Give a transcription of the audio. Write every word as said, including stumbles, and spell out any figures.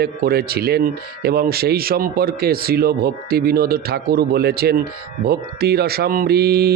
করেছিলেন এবং সেই সম্পর্কে শ্রীল ভক্তিবিনোদ ঠাকুর বলেছেন, ভক্তি রসামৃ।